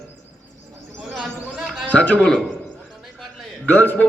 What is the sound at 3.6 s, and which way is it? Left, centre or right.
Speech, left.